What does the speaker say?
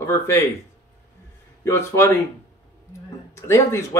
of her faith. You know, it's funny. They have these